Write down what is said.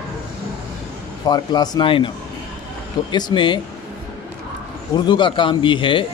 For class 9। तो इसमें उर्दू का काम भी है।